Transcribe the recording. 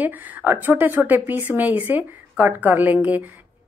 और छोटे छोटे पीस में इसे कट कर लेंगे।